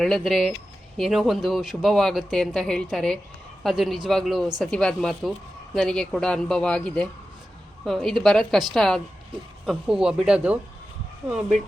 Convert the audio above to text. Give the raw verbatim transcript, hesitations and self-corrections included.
ಅರಳಿದ್ರೆ ಏನೋ ಒಂದು ಶುಭವಾಗುತ್ತೆ ಅಂತ ಹೇಳ್ತಾರೆ. ಅದು ನಿಜವಾಗ್ಲೂ ಸತ್ಯವಾದ ಮಾತು, ನನಗೆ ಕೂಡ ಅನುಭವ ಆಗಿದೆ. ಇದು ಬರೋದು ಕಷ್ಟ, ಹೂವು ಬಿಡೋದು. ಬಿಡ್.